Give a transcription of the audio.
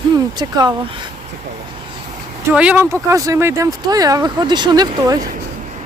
Цікаво. Цікаво. Тю, а я вам показую, ми йдемо в той, а виходить, що не в той.